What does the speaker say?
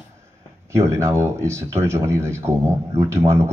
Io allenavo il settore giovanile del Como, l'ultimo anno.